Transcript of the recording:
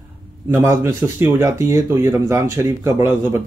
नमाज में सुस्ती हो जाती है। तो ये रमज़ान शरीफ का बड़ा ज़बरदस्त।